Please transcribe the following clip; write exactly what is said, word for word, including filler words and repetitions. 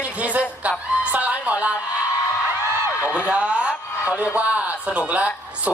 อีกทีซิกับสไลด์หมอลำ ขอบคุณครับ เขาเรียกว่าสนุกและสุข